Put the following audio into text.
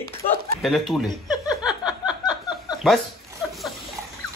पहले तू ले बस।